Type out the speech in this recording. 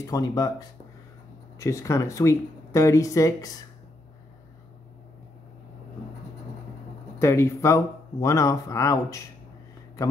20 bucks, which is kind of sweet. 36, 34, one off. Ouch. Come